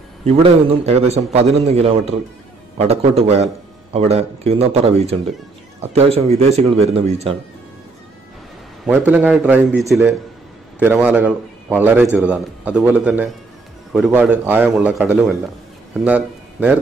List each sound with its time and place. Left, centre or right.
0.2 s speech: right
8.8 s a man's voice: centre